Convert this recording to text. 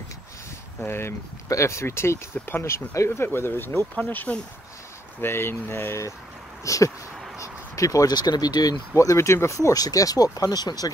But if we take the punishment out of it, where there is no punishment, then people are just going to be doing what they were doing before. So guess what? Punishments are